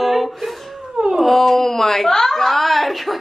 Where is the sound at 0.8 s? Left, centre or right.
Centre.